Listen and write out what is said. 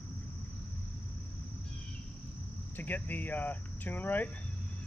To get the tune right.